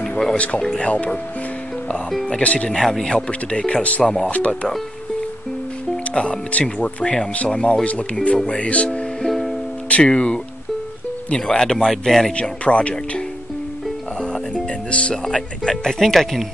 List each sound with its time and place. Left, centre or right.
0.7 s speech: left
2.2 s speech: left
2.7 s speech: centre
3.3 s speech: left
4.0 s speech: centre
4.3 s speech: left
6.1 s speech: left
9.3 s music: centre
9.8 s speech: left
12.4 s speech: left
14.5 s music: left
15.2 s speech: centre